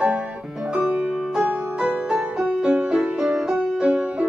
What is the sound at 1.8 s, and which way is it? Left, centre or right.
Music, centre.